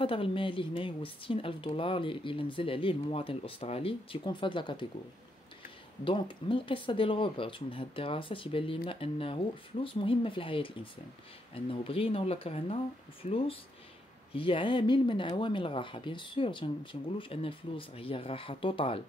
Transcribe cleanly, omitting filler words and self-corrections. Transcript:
القدر المالي هنا هو 60 ألف دولار اللي نزل عليه المواطن الأسترالي تيكون في هاد la catégorie. Donc من القصة ديال روبرت ومن هاد الدراسة تيبان لينا انه الفلوس مهمة في حياة الإنسان، انه بغينا ولا كرهنا الفلوس هي عامل من عوامل الراحة. Bien sûr تنقولوش ان الفلوس هي الراحة totale.